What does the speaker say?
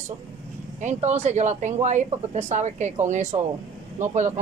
Entonces yo la tengo ahí porque usted sabe que con eso no puedo.